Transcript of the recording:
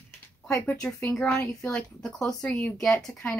Quite put your finger on it. You feel like the closer you get to kind